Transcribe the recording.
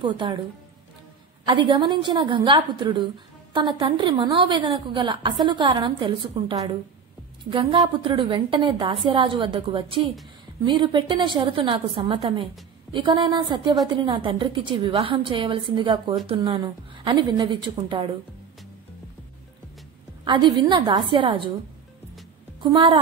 పోతాడు. అది గమనించిన గంగాపుత్రుడు తన తండ్రి మనోవేదనకు గల అసలు కారణం తెలుసుకుంటాడు. గంగాపుత్రుడు వెంటనే దాస్యరాజు వద్దకు వచ్చి, మీరు పెట్టిన షరతు నాకు సమ్మతమే, ఇకనైనా సత్యవతిని నా తండ్రికిచ్చి వివాహం చేయవలసిందిగా కోరుతున్నాను అని విన్నవించుకుంటాడు. అది విన్న దాస్యరాజు, కుమార,